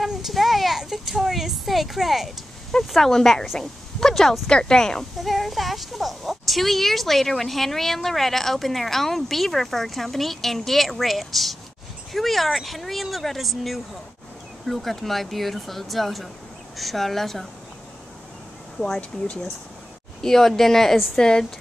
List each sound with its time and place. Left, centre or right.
0.0 s speech: centre
2.9 s speech: centre
5.1 s speech: centre
18.9 s speech: left
20.2 s speech: centre
21.2 s speech: centre